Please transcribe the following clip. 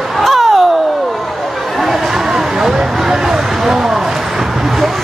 Oh!